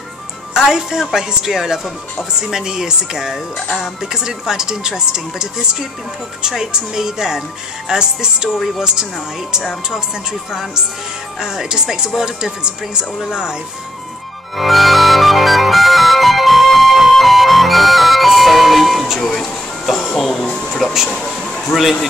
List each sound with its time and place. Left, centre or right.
0.6 s speech: centre
10.5 s speech: centre
14.6 s music: centre
21.1 s a sound: centre